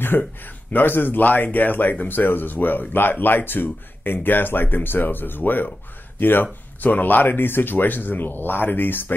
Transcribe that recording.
Narcissists lie and gaslight themselves as well. Lie to and gaslight themselves as well. You know? So in a lot of these situations, in a lot of these spaces,